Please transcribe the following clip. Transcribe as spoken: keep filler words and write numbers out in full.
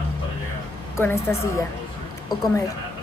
Con esta silla. O comer.